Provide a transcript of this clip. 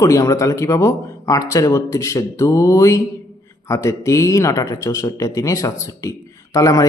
করি আমরা, তাহলে কী পাবো? 8 4 32-এ 2, হাতে 3, 8 8 64, 3 67। তাহলে আমার।